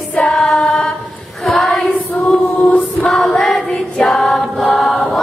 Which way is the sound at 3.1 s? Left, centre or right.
Centre.